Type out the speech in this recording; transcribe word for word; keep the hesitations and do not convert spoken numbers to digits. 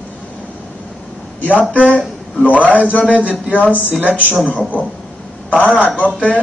ইয়াতে ল'ৰা এজনে যেতিয়া চিলেকশ্যন হ'ব, তাৰ আগতে।